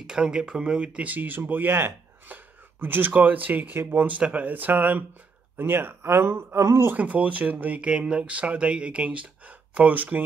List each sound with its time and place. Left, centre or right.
0.0 s speech: centre; by 2.0 s right
2.2 s a sound: right
3.2 s speech: right
7.0 s speech: right